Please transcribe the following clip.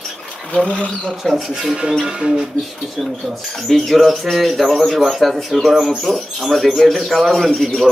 জাবা পাখির বাচ্চা আছে, সেল করার মতো 20 পিসের মতো আছে। 20 জোড়া হচ্ছে জাবা পাখির বাচ্চা আছে সেল করার মতো। আমরা দেখবো এদের কালারগুলো কি কি বড়।